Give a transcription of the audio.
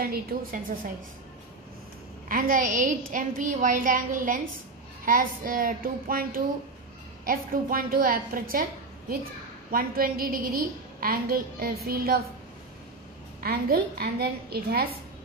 72 sensor size. And the 8 MP wide angle lens has 2.2 f2.2 aperture with 120 degree angle field of angle, and then it has